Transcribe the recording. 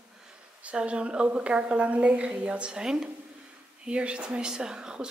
Zou zo'n open kerk al lang leeg gejat zijn. Hier is het tenminste goed.